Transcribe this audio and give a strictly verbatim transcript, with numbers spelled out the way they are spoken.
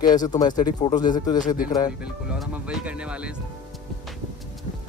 ऐसे तुम aesthetic photos ले सकते हो जैसे दिख रहा है। बिल्कुल, और हम अब वही करने वाले हैं।